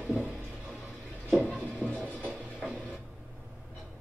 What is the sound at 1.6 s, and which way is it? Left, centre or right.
Music, left.